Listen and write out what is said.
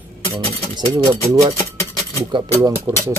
Dan saya juga buka peluang kursus.